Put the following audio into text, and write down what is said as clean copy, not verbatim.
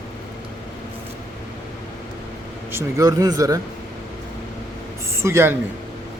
Şimdi gördüğünüz üzere su gelmiyor.